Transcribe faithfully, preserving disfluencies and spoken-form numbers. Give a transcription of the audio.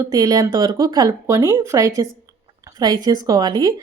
తేలేంత వరకు కలుపుకొని ఫ్రై చేసు ఫ్రై చేసుకోవాలి.